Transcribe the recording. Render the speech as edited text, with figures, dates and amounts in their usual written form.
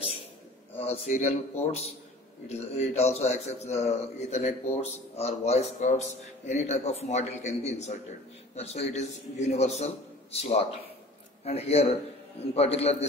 Serial ports. It also accepts the Ethernet ports or voice cards. Any type of module can be inserted. That's why it is universal slot. And here in particular this